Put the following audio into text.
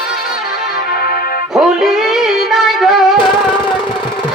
ভুলি নাই গো।